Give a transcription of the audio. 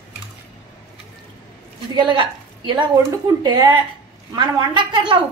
ఇది ఇలా వండుకుంటే మనం వండక్కర్లా.